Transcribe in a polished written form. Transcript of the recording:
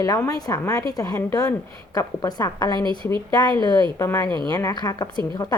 แล้วไม่สามารถที่จะ handle กับอุปสรรคอะไรในชีวิตได้เลยประมาณอย่างเงี้ยนะคะ กับสิ่งที่เขาตัด